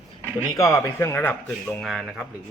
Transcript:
ตัวนี้ก็เป็นเครื่องระดับกึ่งโรงงานนะครับ หรือ